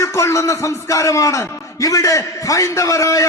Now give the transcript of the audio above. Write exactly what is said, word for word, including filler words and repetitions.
ഉൾക്കൊള്ളുന്ന സംസ്കാരമാണ്. ഇവിടെ ഹൈന്ദവരായ.